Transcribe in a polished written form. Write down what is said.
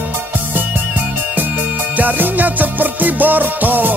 Jarinya seperti bortol.